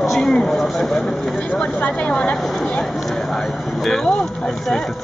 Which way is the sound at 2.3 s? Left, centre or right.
Centre.